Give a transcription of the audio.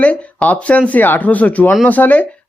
Option C 1854 সালে।